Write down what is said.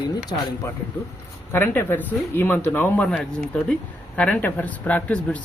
చాలా important. Current affairs ఈ month November magazine తోటి current affairs practice bits.